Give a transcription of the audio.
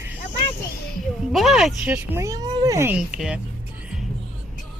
Я бачу її. Бачиш, моє маленьке.